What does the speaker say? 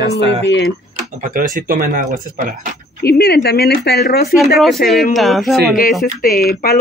Muy bien. Para que ahora sí tomen agua, este es para... Y miren, también está el rosita, que se ve muy, que es este palo.